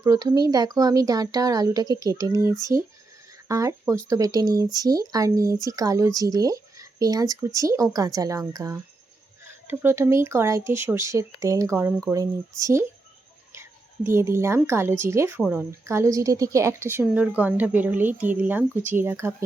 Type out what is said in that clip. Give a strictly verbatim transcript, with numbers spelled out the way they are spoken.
প্রথমেই দেখো আমি ডাঁটা আর আলুটাকে কেটে নিয়েছি, আর পোস্ত বেটে নিয়েছি, আর নিয়েছি কালো জিরে, পেঁয়াজ কুচি ও কাঁচা লঙ্কা। তো প্রথমেই কড়াইতে সর্ষের তেল গরম করে নিচ্ছি। দিয়ে দিলাম কালো জিরে ফোড়ন। কালো জিরে থেকে একটা সুন্দর গন্ধ বেরোলেই দিয়ে দিলাম কুচিয়ে রাখা।